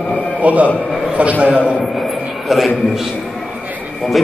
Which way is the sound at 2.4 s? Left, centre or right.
Centre.